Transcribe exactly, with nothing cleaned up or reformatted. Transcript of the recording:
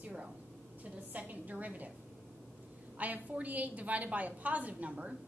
Zero to the second derivative. I have forty-eight divided by a positive number.